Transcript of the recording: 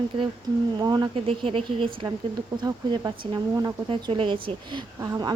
মোহনাকে দেখে রেখে গেছিলাম, কিন্তু কোথাও খুঁজে পাচ্ছি না মোহনা কোথায় চলে গেছে।